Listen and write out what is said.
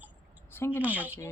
생기는 거지.